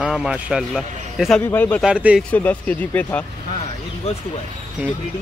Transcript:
हाँ माशाल्लाह, जैसा भी भाई बता रहे थे 110 kg पे था। हाँ, ये रिवर्स हुआ है। ब्रीडिंग।